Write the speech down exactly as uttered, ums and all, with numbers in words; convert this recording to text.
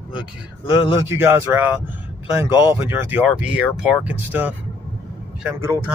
Look, look, look, you guys are out playing golf and you're at the R V air park and stuff. Just having a good old time.